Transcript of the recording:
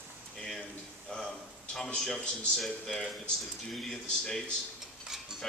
And Thomas Jefferson said that it's the duty of the states. In fact,